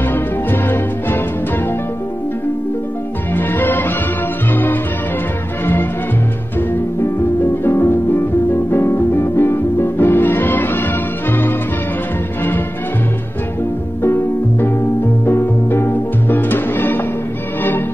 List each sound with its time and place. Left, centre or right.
0.1 s music: left
3.3 s music: left
7.6 s music: left
14.0 s music: left